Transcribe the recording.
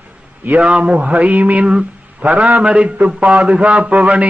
யா முஹைமின், பராமரித்து பாதுகாப்பவனே.